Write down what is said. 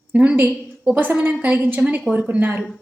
నుండి ఉపశమనం కలిగించమని కోరుకున్నారు.